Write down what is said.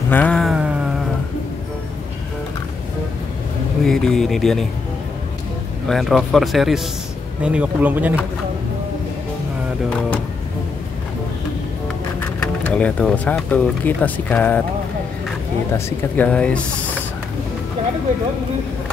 Nah, wih, ini dia nih, Land Rover series. Ini aku belum punya nih. Aduh. Kita lihat tuh, satu, kita sikat. Kita sikat guys.